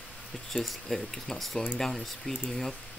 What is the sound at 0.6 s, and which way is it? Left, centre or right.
Speech, centre.